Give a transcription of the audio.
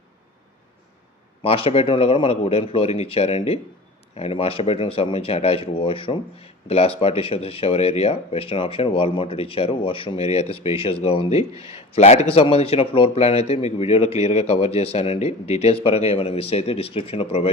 Master బెడ్రూమ్లో కూడా మనకు వుడెన్ ఫ్లోరింగ్ ఇచ్చారండి. అండ్ మాస్టర్ బెడ్రూమ్కి సంబంధించిన attached washroom, glass partition, shower area, western option, wall mounted ఇచ్చారు. వాష్రూమ్ ఏరియా అయితే స్పేషియస్గా ఉంది. ఫ్లాట్కి సంబంధించిన ఫ్లోర్ ప్లాన్ అయితే మీకు వీడియోలో క్లియర్గా కవర్ చేశానండి. డీటెయిల్స్ పరంగా ఏమైనా మిస్ అయితే డిస్క్రిప్షన్లో ప్రొవైడ్.